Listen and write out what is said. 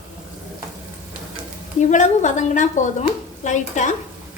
இவ்வளவு வதங்கினா போதும் லைட்டாக.